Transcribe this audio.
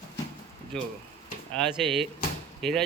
જો આ છે હીરા.